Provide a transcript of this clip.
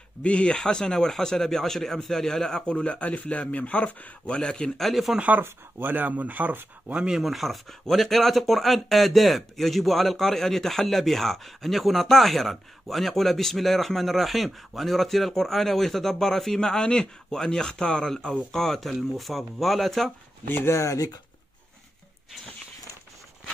به حسنة والحسنة بعشر أمثالها. لا أقول لا ألف لام ميم حرف، ولكن ألف حرف ولام حرف وميم حرف. ولقراءة القرآن آداب يجب على القارئ أن يتحلى بها، أن يكون طاهرا، وأن يقول بسم الله الرحمن الرحيم، وأن يرتل القرآن ويتدبر في معانيه، وأن يختار الأوقات المفضلة لذلك.